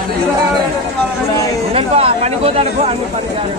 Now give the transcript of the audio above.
పని పోతాడు.